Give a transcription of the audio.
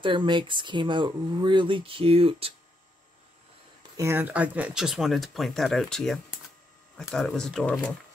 Their makes came out really cute. And I just wanted to point that out to you. I thought it was adorable.